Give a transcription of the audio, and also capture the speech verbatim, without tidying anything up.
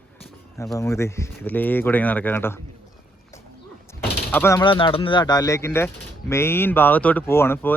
അപ്പോൾ നമുക്കിത് ഇതിലേ കൂടെ ഇങ്ങനെ നടക്കാം കേട്ടോ. അപ്പോൾ നമ്മൾ നടന്നത് ആ ഡാൽ ലേക്കിന്റെ മെയിൻ ഭാഗത്തോട്ട് പോവാണ്. ഇപ്പോൾ.